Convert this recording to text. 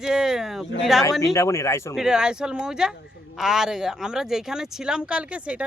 যে পিড়াবনি রাইসল মৌজা। আর আমরা যেখানে ছিলাম কালকে সেটা।